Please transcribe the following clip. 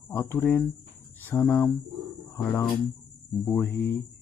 ᱟᱛᱳ ᱨᱮᱱ ᱥᱟᱱᱟᱢ ᱦᱟᱲᱟᱢ ᱵᱩᱲᱦᱤ᱾